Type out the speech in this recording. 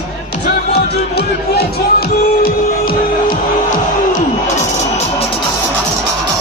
Fais-moi du bruit pour toi.